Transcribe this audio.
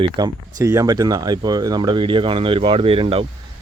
ഒരുക്കം ചെയ്യാൻ പറ്റുന്ന, ഇപ്പോൾ നമ്മുടെ വീഡിയോ കാണുന്ന ഒരുപാട് പേരുണ്ടാവും.